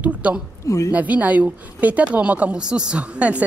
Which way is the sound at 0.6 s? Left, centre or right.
Left.